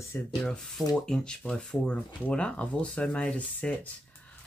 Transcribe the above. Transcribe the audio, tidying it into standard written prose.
I said there are 4 inch by 4 1/4. I've also made a set